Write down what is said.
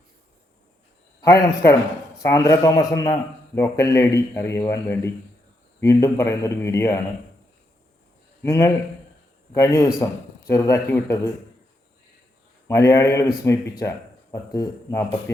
Hi, നമസ്കാരം. Sandra Thomas എന്ന local lady അറിയുവാൻ വേണ്ടി വീണ്ടും പറയുന്നൊരു വീഡിയോ ആണ്. നിങ്ങൾ കഴിഞ്ഞ ദിവസം ചെറുതാക്കി വിട്ടത് മലയാളികളെ വിസ്മയിപ്പിച്ച 10 40.